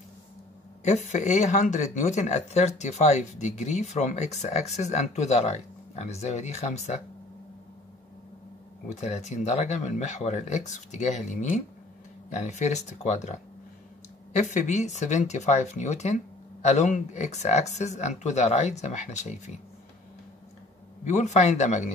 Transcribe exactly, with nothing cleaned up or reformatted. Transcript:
F A one hundred newton at thirty-five degree from x axis and to the right، يعني الزاوية دي خمسة وتلاتين درجة من محور ال X في اتجاه اليمين، يعني first quadrant. F B seventy-five newton along x axis and to the right زي ما إحنا شايفين. بيقول find the magnitude.